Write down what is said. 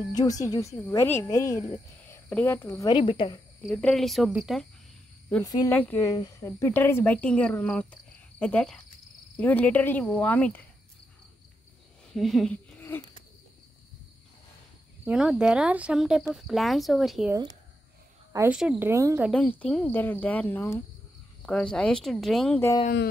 Juicy, juicy, very, very, what do you got? Very bitter. Literally so bitter. You'll feel like bitter is biting your mouth like that. You will literally vomit. You know, there are some type of plants over here. I used to drink. I don't think they're there now, because I used to drink them.